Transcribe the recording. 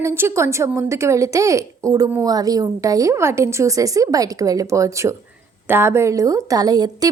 నుంచి కొంచెం ముందుకు వెళితే ఉడుము అవి ఉంటాయి, వాటిని చూసేసి బయటికి వెళ్ళిపోవచ్చు. తాబేళ్ళు తల ఎత్తి.